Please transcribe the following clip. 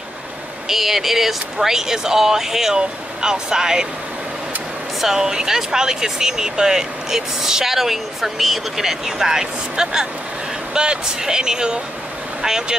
And it is bright as all hell outside. So you guys probably can see me, but it's shadowing for me looking at you guys. But anywho, I am just